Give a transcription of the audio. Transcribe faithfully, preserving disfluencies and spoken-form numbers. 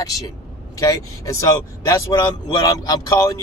Action. Okay? And so that's what I'm what I'm, I'm calling you.